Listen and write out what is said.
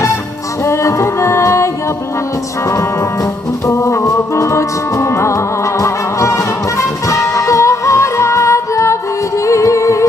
Červené jablčko v obločku mám. Koho ráda vidím.